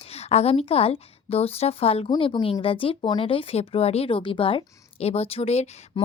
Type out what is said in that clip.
আগামীকাল 2রা ফাল্গুন এবং ইংরাজির 15ই ফেব্রুয়ারি রবিবার এবছরের।